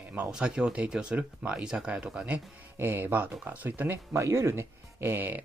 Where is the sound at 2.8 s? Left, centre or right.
Right.